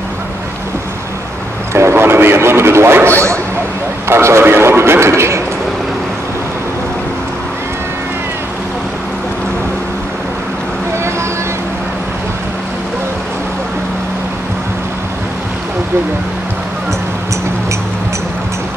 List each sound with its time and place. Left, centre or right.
1.7 s vehicle: right
4.1 s a man's voice: right